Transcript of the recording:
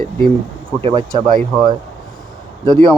ডিম ফুটে বাচ্চা বাইর হয়। যদিও।